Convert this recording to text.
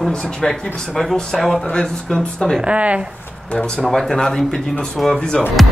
Quando você estiver aqui, você vai ver o céu através dos cantos também. É. Você não vai ter nada impedindo a sua visão.